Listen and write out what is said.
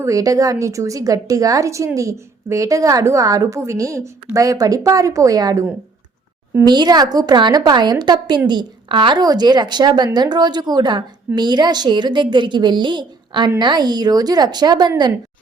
వేటగాడిని చూసి గట్టిగా అరిచింది. వేటగాడు ఆ అరుపు విని భయపడి పారిపోయాడు. మీరాకు ప్రాణాపాయం తప్పింది. ఆ రోజే రక్షాబంధన్ రోజు కూడా. మీరా షేరు దగ్గరికి వెళ్ళి, అన్నా, ఈరోజు రక్షాబంధన్.